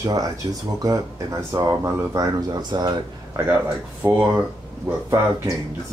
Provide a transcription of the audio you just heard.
Y'all, I just woke up and I saw all my little vinyls outside. I got like 5 came. This